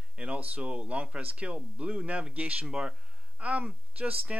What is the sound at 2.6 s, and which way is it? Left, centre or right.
Speech, right.